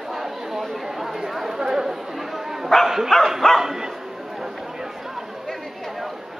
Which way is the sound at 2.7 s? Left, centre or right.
Centre.